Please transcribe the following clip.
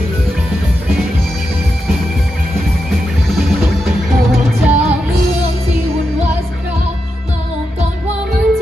ออกจากเมืองที่วุ่นวายสักครามาโอบกอดความมั่น